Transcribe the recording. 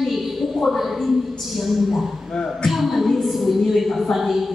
Uko na limit ya muda, kama Yesu mwenyewe kafanya hivyo.